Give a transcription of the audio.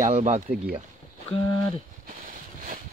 Yal bak se giya. Kade.